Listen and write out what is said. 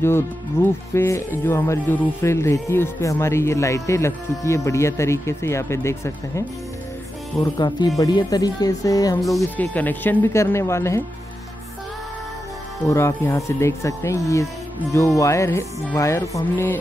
जो रूफ पे जो हमारी जो रूफ रेल रहती है उस पर हमारी ये लाइटें लग चुकी है बढ़िया तरीके से, यहाँ पे देख सकते हैं। और काफ़ी बढ़िया तरीके से हम लोग इसके कनेक्शन भी करने वाले हैं। और आप यहाँ से देख सकते हैं ये जो वायर है, वायर को हमने